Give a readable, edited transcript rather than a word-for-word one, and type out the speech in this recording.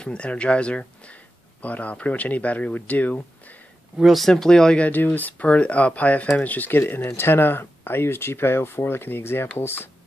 From Energizer, but pretty much any battery would do. Real simply, all you gotta do is per PiFM is just get an antenna. I use GPIO4 like in the examples.